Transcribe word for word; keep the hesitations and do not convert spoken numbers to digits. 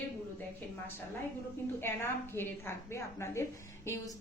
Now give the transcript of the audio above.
এগুলো দেখেন মাশাআল্লাহ, এগুলো কিন্তু এনাফ ঘেরে থাকবে আপনাদের ইউজ।